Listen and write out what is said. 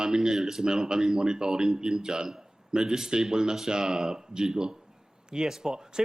Namin ngayon kasi meron kaming monitoring team dyan. Medyo stable na siya, Jigo. Yes po. So